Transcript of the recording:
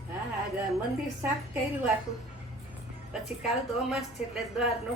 હા, આજ આ મંદિર સાફ કર્યું આખું. પછી કાલ તો અમાસ છે એટલે દ્વાર.